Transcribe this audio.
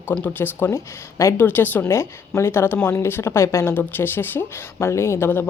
తుడిచేసుకొని night తుడిచేస్తుండే. మళ్ళీ తర్వాత morning లేచి అట్లా పై పైన తుడిచేసేసి మళ్ళీ దబదబ.